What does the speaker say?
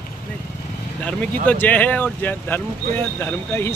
नहीं, धर्म की तो जय है और धर्म का ही।